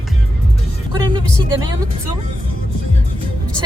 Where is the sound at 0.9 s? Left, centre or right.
Centre.